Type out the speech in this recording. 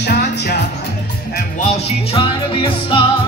Cha-cha, and while she tried to be a star.